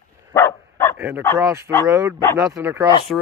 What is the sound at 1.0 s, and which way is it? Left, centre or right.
Speech, centre.